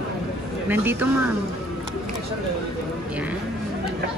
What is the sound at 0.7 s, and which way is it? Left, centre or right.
Speech, centre.